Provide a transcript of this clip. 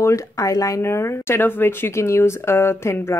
Eyeliner, instead of which you can use a thin brush.